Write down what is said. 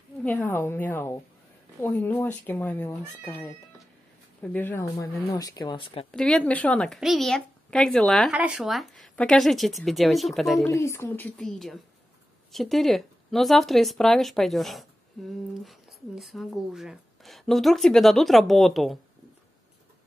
Мяу, мяу. Ой, ножки маме ласкает. Побежал маме ножки ласкать. Привет, мишонок. Привет. Как дела? Хорошо. Покажи, что тебе девочки подарили. По английскому 4. 4? Ну, завтра исправишь, пойдешь. Не смогу уже. Ну, вдруг тебе дадут работу.